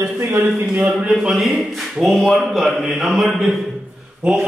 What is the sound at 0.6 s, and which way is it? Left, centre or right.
A man's voice, centre.